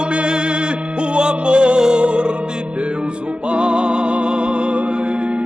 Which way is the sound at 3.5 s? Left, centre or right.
Right.